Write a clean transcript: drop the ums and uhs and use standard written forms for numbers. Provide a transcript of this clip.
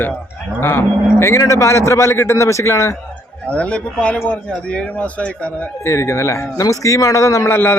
ആ, എങ്ങനെയുണ്ട് പാൽ? എത്ര പാല് കിട്ടുന്ന പശുക്കളാണ്? അതല്ല, ഇപ്പൊ പാല് കുറഞ്ഞു. അത് 7 മാസമായി കറ ഇരിക്കുന്നത് അല്ലേ? നമുക്ക് സ്കീമാണോ അതോ നമ്മളല്ലാതെ?